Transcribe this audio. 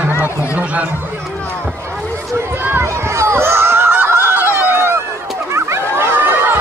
Roku z nożem.